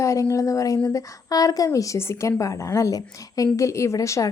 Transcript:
കാര്യങ്ങളെന്ന് പറയുന്നത് ആർക്കും വിശ്വസിക്കാൻ പാടാണല്ലേ? എങ്കിൽ ഇവിടെ.